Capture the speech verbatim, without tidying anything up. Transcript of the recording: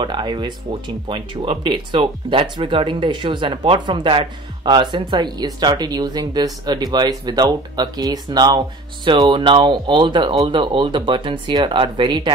i O S fourteen point two update. So that's regarding the issues. And apart from that, uh, since I started using this uh, device without a case now, so now all the all the all the buttons here are very